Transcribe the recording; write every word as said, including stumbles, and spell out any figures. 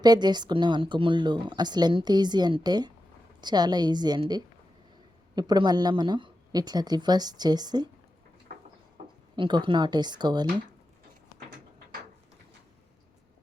Prepare చేసుకున్నాం అనుకో ముళ్ళు అసలు ఎంత ఈజీ అంటే చాలా ఈజీ అండి. ఇప్పుడు మళ్ళీ మనం ఇట్లా రివర్స్ చేసి ఇంకొక నాట్ వేసుకోవాలి.